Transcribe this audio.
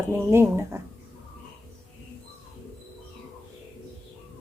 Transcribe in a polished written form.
นิ่งๆนะคะ